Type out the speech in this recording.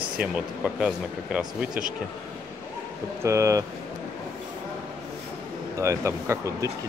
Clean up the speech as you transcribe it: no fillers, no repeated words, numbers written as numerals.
7 вот показано как раз вытяжки. Это, да, и там как вот дырки.